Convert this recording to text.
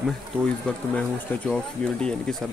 तो इस वक्त मैं हूँ statue of unity यानी कि।